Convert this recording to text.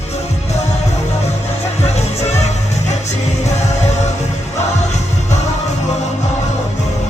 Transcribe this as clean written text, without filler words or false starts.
같이 가요.